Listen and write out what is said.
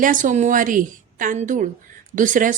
सोमवारी तांदूळ, दुसऱ्या.